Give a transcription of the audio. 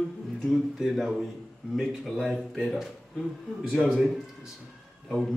Do things that will make your life better. You see what I'm saying? Yes, sir. That will.